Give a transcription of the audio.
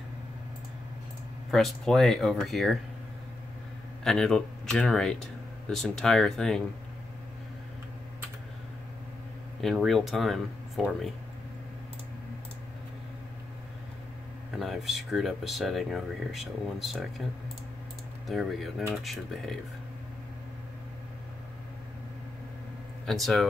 Press play over here, and it'll generate this entire thing in real time for me. And I've screwed up a setting over here, so 1 second. There we go, now it should behave. And so